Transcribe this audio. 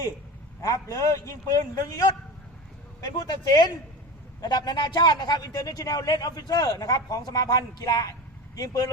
นะครับหรือยิงปืนรณยุทธ เป็นผู้ตัดสิน ระดับนานาชาตินะครับ International Range Officer นะครับของสมาพันธ์กีฬายิงปืน.